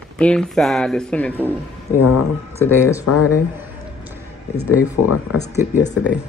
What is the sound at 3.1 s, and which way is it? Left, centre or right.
Speech, left.